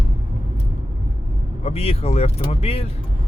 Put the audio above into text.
Об'їхали автомобіль.